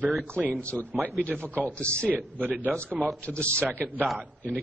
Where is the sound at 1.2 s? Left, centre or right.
Left.